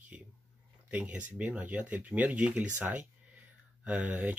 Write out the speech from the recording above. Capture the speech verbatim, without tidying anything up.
Que tem que receber, não adianta. Ele, primeiro dia que ele sai, uh, a gente